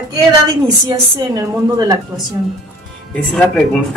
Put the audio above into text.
¿A qué edad iniciaste en el mundo de la actuación? Esa es la pregunta.